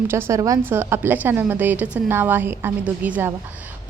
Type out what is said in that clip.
तुमच्या सर्वांचं आपल्या चॅनलमध्ये, ज्याचं नाव आहे आम्ही दोघी जावा.